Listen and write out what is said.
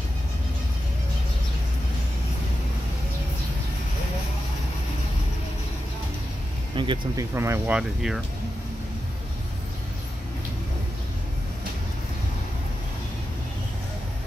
And get something from my wallet here.